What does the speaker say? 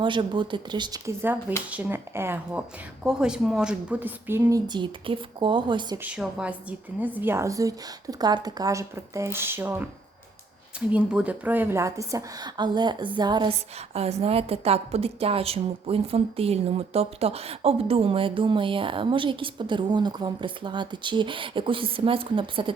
Може бути трішечки завищене его. Когось можуть бути спільні дітки, в когось, якщо вас діти не зв'язують. Тут карта каже про те, що він буде проявлятися, але зараз, знаєте, так, по-дитячому, по-інфантильному, тобто обдумає, думає, може, якийсь подарунок вам прислати, чи якусь смс-ку написати.